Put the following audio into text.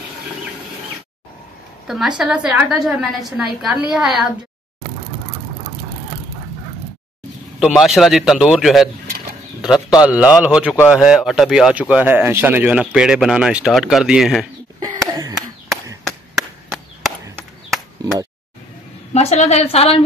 तो माशाल्लाह से आटा जो है मैंने छनाई कर लिया है। अब तो माशाल्लाह जी तंदूर जो है रत्ता लाल हो चुका है, आटा भी आ चुका है। ऐशा ने जो है ना पेड़े बनाना स्टार्ट कर दिए हैं। माशाल्लाह से सालन।